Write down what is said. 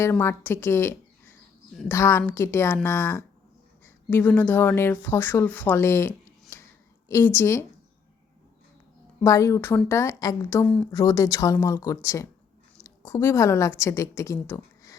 মাঠ থেকে ধান কেটে আনা, বিভিন্ন ধরনের ফসল ফলে। এই যে বাড়ির উঠোনটা একদম রোদে ঝলমল করছে, খুবই ভালো লাগছে দেখতে কিন্তু।